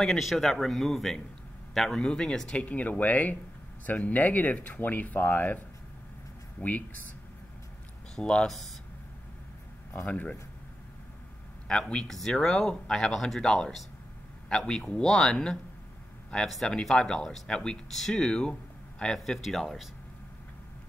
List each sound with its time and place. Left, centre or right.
0.0 s a man's voice: centre; by 5.6 s left
6.6 s speech: left
8.2 s speech: centre
8.5 s speech: centre
10.0 s speech: left
11.9 s speech: centre
16.6 s speech: centre